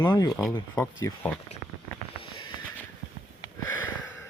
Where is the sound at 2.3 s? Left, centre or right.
Left.